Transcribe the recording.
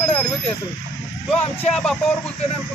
आडवे ते तो आमच्या बापावर बोलतोय ना.